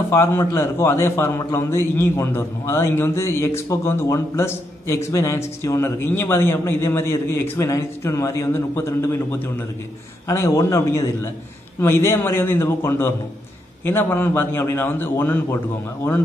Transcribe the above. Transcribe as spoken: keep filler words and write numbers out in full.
ஃபார்மெட்டில் இருக்கோ அதே ஃபார்மெட்டில் வந்து இங்கேயும் கொண்டு வரணும். அதாவது இங்கே வந்து எக்ஸ் பக்கம் வந்து one plus x by nine sixty one இருக்குது. இங்கே பார்த்தீங்க அப்படின்னா இதே மாதிரி இருக்குது, X by nine sixty one மாதிரி வந்து முப்பத்தி ரெண்டு பை முப்பத்தி ஒன்று இருக்குது. ஆனால் இங்கே ஒன்று அப்படிங்கிறது இல்லை. நம்ம இதே மாதிரி வந்து இந்த பக்கம் கொண்டு வரணும். என்ன பண்ணணும்னு பார்த்தீங்க அப்படின்னா வந்து ஒன்றுன்னு போட்டுக்கோங்க. ஒன்று.